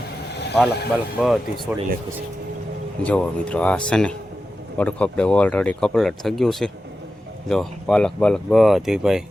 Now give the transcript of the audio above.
પાલક બાલક બધી છોડી નાખ્યું છે. જુઓ મિત્રો, આ છે ને પડખો આપણે ઓલરેડી કમ્પ્લીટ થઈ ગયું છે. જો પાલક બાલક બધી ભાઈ.